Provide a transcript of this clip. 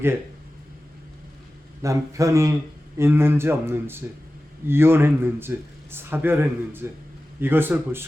남편이 있는지 없는지, 이혼했는지 사별했는지 이것을 볼 수.